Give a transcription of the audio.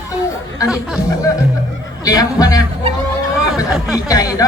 ตู้ อันนี้ แหลมพะนะ โอ้ เป็นดีใจเนาะ